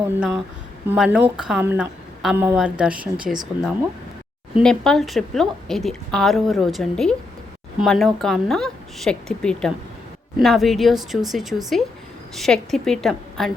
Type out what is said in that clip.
ఉన్న మనోకామన అమ్మవారి దర్శనం చేసుకుందాము. నేపాల్ ట్రిప్లో ఇది 6వ రోజు అండి. మనోకామన శక్తిపీఠం. నా వీడియోస్ చూసి చూసి శక్తిపీఠం అంటే.